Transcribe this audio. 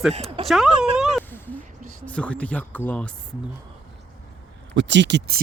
Чао! Слухайте, як класно. От тільки ці.